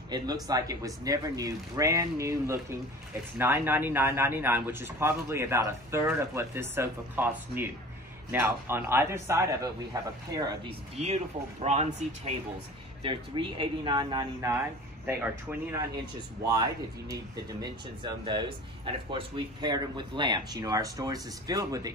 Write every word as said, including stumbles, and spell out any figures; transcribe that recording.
It looks like it was never new, brand new looking. It's nine ninety-nine ninety-nine, which is probably about a third of what this sofa costs new. Now, on either side of it, we have a pair of these beautiful bronzy tables. They're three eighty-nine ninety-nine. They are twenty-nine inches wide, if you need the dimensions on those. And of course, we've paired them with lamps. You know, our stores is filled with